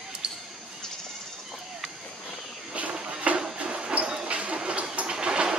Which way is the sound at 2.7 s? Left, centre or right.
Right.